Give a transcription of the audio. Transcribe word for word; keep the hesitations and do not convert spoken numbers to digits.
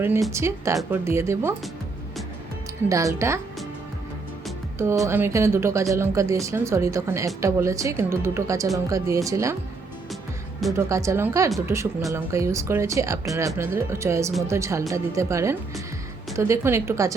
নিচ্ছি, তারপর দিয়ে দেব ডালটা। তো আমি এখানে দুটো কাঁচা লঙ্কা দিয়েছিলাম, সরি তখন একটা বলেছি, কিন্তু দুটো কাঁচা লঙ্কা দিয়েছিলাম। দুটো কাঁচা লঙ্কা আর দুটো শুকনো লঙ্কা ইউজ করেছি। আপনারা আপনাদের চয়েস মতো ঝালটা দিতে পারেন। তো দেখুন একটু কাঁচা।